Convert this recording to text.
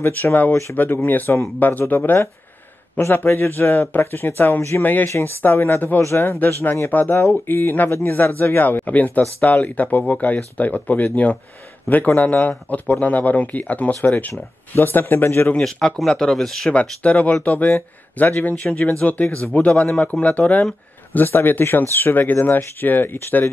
Wytrzymałość według mnie są bardzo dobre. Można powiedzieć, że praktycznie całą zimę, jesień stały na dworze, deszcz na nie padał i nawet nie zardzewiały. A więc ta stal i ta powłoka jest tutaj odpowiednio wykonana, odporna na warunki atmosferyczne. Dostępny będzie również akumulatorowy zszywacz 4V za 99 zł z wbudowanym akumulatorem. W zestawie 1000 zszywek 11,4.